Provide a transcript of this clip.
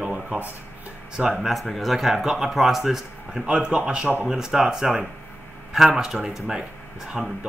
Cost. So Massimo goes, okay, I've got my price list. I've got my shop. I'm going to start selling. How much do I need to make this $100?